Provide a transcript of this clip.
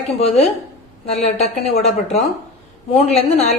போது நல்லா டக்குன்னு உடப்பட்டுரும். 3லேருந்து 4.